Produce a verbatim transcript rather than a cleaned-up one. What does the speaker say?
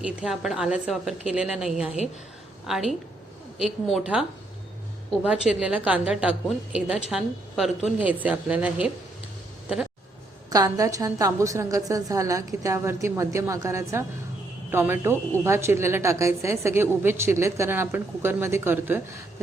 इथे आपण आल्याचा वापर केलेला नाही आहे. आणि एक मोठा उभा चिरलेला कांदा टाकून एकदा छान परतून घ्यायचे आपल्याला हे. तर कांदा छान तांबूस रंगाचा झाला की त्यावरती मध्यम आकाराचा टोमॅटो उभा चिरलेला टाकायचा आहे. सगळे उभेच चिरलेत कारण आपण कुकरमध्ये करतोय.